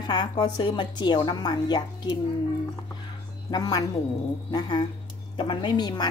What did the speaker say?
นะคะก็ซื้อมาเจียวน้ำมันอยากกิน น้ำมันหมูนะคะแต่มันไม่มีมัน